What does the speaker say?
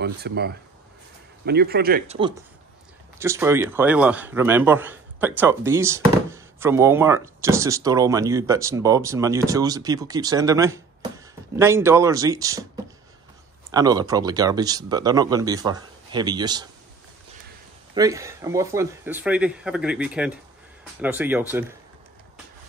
On to my new project. Oh, just while I remember, picked up these from Walmart just to store all my new bits and bobs and my new tools that people keep sending me. $9 each. I know they're probably garbage, but they're not going to be for heavy use. Right, I'm waffling. It's Friday. Have a great weekend, and I'll see you all soon.